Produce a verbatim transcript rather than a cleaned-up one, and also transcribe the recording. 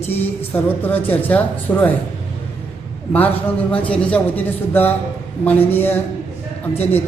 ची सर्वत्र चर्चा सुरू आहे. महाराष्ट्र नवनिर्माण सेनेच्या वतीने सुद्धा माननीय आमचे नेते.